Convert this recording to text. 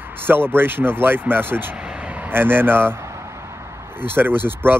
Celebration of life message. And then he said it was his brother.